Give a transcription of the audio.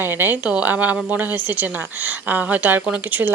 নাই। তো আমার আমার মনে হয়েছে যে না, হয়তো আর কোনো কিছু।